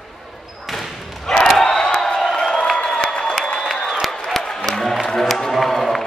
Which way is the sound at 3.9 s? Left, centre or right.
Centre.